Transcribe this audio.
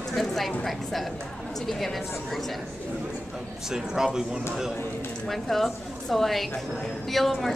Of Zyprexa to be given to a person? I'd say probably one pill. One pill. So like, be a little more